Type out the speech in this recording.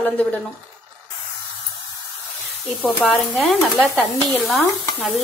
கலந்து விடணும். இப்போ பாருங்க, நல்லா தண்ணி எல்லாம் நல்லா